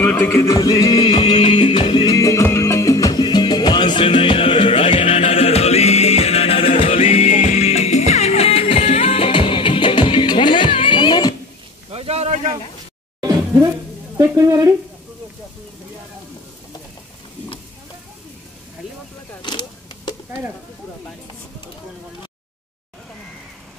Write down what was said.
ଟିକେ ଦେଲି। Once in a year, again another Holi, and another Holi. Check କରିବା, ready.